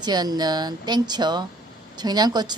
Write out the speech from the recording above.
지었는 땡초, 청양고추.